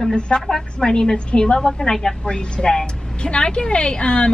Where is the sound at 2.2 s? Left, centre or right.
Left.